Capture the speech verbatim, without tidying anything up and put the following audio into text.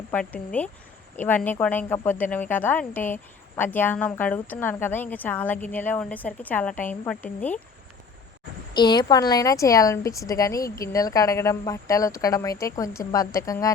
పట్టింది. ఇవన్నీ కూడా ఇంకా పొద్దునవి కదా, అంటే మధ్యాహ్నం కడుగుతున్నాను కదా, ఇంకా చాలా గిన్నెలే ఉండేసరికి చాలా టైం పట్టింది. ఏ పనులైనా చేయాలనిపించింది కానీ ఈ గిన్నెలు కడగడం, బట్టలు ఉతకడం అయితే కొంచెం బద్ధకంగా.